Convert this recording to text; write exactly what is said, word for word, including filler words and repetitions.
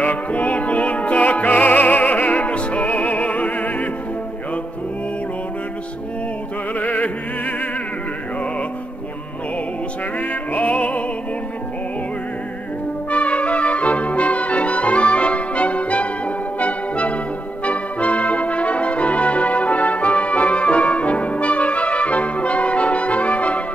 Ja kukunta käen soi, ja tuulonen suutelee hiljaa, kun nousevi aamun koi.